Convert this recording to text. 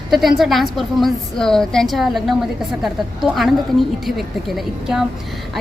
तर त्यांचा dance performance त्यांच्या लग्नामध्ये कसा करतात, तो आनंद त्यांनी इथे व्यक्त केला. इतक्या.